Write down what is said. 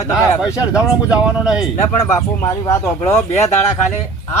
ના, પૈસા લીધા વગર હું જવાનો નહીં. એટલે પણ બાપુ, મારી વાત હોભળો, બે દાડા ખાલી. આ.